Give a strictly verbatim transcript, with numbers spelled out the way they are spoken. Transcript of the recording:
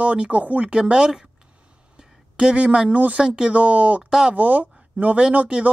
Nico Hülkenberg. Kevin Magnussen quedó octavo, noveno quedó